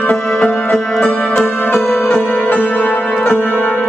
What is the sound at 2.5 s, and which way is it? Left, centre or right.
Music, left.